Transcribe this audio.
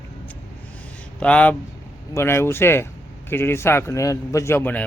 તો આ બનાવ્યું છે ખીચડી શાક ને ભજીયા બનાવ્યા.